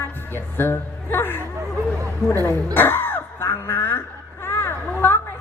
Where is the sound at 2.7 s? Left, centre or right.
Left.